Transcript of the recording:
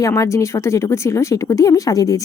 আমার জিনিসপত্র যেটুকু ছিল সেটুকু দিয়ে আমি সাজিয়ে দিয়েছি।